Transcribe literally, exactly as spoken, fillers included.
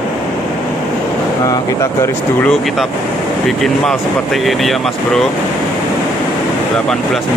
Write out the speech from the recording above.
Nah, kita garis dulu, kita bikin mal seperti ini ya Mas Bro. delapan belas.